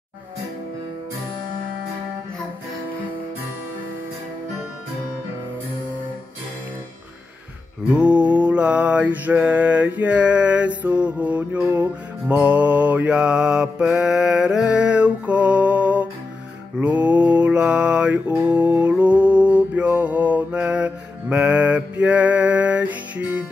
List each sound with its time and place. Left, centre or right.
7.9 s mantra: centre
11.6 s music: right
16.8 s mantra: centre